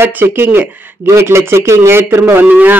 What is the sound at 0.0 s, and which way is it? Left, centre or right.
Speech, right.